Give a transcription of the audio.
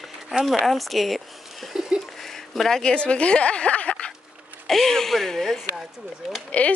I'm scared. But I guess we can. You put it inside too, is it?